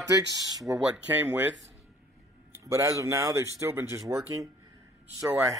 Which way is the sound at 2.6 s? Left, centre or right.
Right.